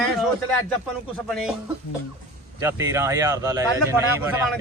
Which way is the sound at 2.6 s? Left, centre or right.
Centre.